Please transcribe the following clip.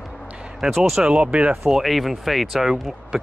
And it's also a lot better for even feed. So